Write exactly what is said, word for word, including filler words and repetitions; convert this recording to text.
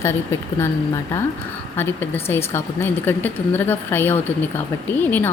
తరిగి పెట్టుకున్నాను అనమాట. మరి పెద్ద సైజ్ కాకుండా, ఎందుకంటే తొందరగా ఫ్రై అవుతుంది కాబట్టి నేను.